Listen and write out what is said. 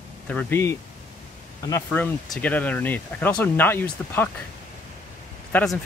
There would be enough room to get it underneath. I could also not use the puck. But that doesn't